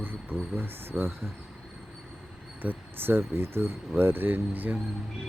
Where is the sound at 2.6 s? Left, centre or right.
Right.